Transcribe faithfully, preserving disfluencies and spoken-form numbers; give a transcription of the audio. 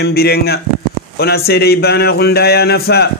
Birenga ona sede ibana gundaya nafa.